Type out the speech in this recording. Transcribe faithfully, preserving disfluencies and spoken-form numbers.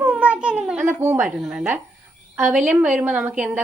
എന്നാ പൂമ്പാറ്റൊന്നും വേണ്ട. ആ, വല്യമ്മ വരുമ്പോ നമുക്ക് എന്താ?